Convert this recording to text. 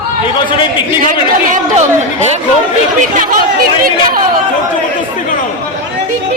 এই বছরে পিকনিক হবে নাকি? একদম একদম, পিকনিকটা হোক, পিকনিকটা হোক। জোর জবরদস্তি করো।